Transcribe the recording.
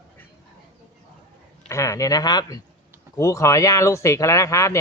เนี่ยนะครับ ครูขออนุญาตลูกศิษย์เขาแล้วนะครับเนี่ย